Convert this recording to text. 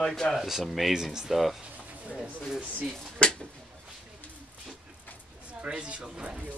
Just amazing stuff. Yes, look at the seat. It's crazy shop, right?